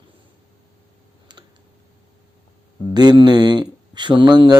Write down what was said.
దీన్ని క్షుణ్ణంగా.